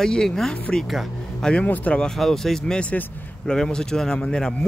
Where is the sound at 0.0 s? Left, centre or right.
Centre.